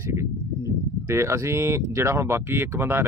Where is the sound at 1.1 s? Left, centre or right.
Right.